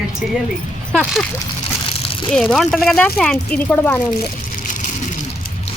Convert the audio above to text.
చెయ్యాలి. ఏదో ఉంటుంది కదా ఫ్యాన్స్. ఇది కూడా బాగానే ఉంది.